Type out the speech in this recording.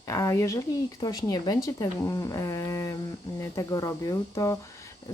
A jeżeli ktoś nie będzie tego robił, to